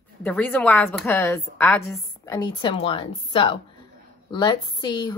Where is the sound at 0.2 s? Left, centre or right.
Centre.